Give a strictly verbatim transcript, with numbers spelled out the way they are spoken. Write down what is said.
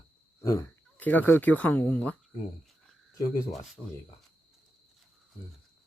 응. 걔가 그걸 기억하는 건가? 응. 기억해서 왔어, 얘가. 응.